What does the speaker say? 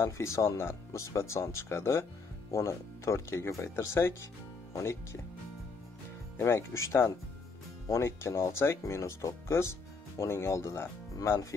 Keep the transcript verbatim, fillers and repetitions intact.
Manfiy sondan musbat son chiqadi. Uni to'rtga ko'paytirsak o'n ikki. Demak, uchdan o'n ikkini olsak minus to'qqiz, uning oldida manfiy.